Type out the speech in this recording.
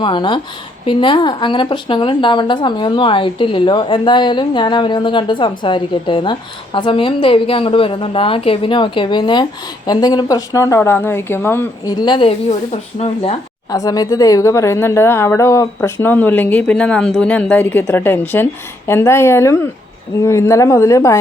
ആണ്. പിന്നെ അങ്ങനെ പ്രശ്നങ്ങൾ ഉണ്ടാവേണ്ട സമയമൊന്നും ആയിട്ടില്ലല്ലോ. എന്തായാലും ഞാൻ അവനെ ഒന്ന് കണ്ട് സംസാരിക്കട്ടെ എന്ന്. ആ സമയം ദേവിക അങ്ങോട്ട് വരുന്നുണ്ട്. ആ കെവിന് എന്തെങ്കിലും പ്രശ്നമുണ്ടോ അവിടെ എന്ന് ചോദിക്കുമ്പം ഇല്ല ദേവി, ഒരു പ്രശ്നവുമില്ല. ആ സമയത്ത് ദേവിക പറയുന്നുണ്ട്, അവിടെ പ്രശ്നമൊന്നുമില്ലെങ്കിൽ പിന്നെ നന്ദുവിന് എന്തായിരിക്കും ഇത്ര ടെൻഷൻ? എന്തായാലും ഇന്നലെ മുതൽ.